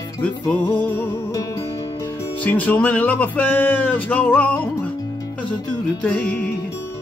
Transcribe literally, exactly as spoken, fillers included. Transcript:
Before. Seen so many love affairs go wrong as I do today.